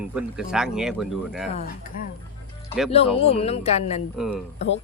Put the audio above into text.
เพิ่นก็สร้างแหเพิ่นอยู่นะ ค่ะ ค่ะ เหลือผู้ ลงงุ่มนำกันนั่น เออ หก